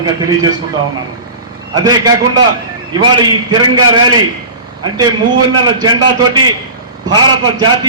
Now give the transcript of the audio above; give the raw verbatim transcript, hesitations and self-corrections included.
తెలియజేసుకుంటా ఉన్నాను. అదే కాకుండా ఇవాళ ఈ తిరంగా ర్యాలీ అంటే మూవన్నెల జెండాతోటి భారత జాతీయ.